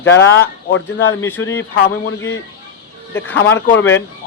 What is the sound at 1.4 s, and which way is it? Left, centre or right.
Speech, centre.